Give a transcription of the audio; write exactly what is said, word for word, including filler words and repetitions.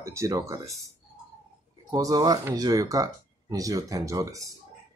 内廊下です。構造は二重床、二重天井です。